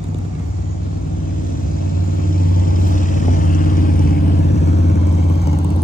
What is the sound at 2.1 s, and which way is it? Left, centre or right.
Vehicle, left.